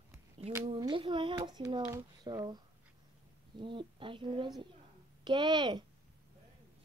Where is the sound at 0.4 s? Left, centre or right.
Centre.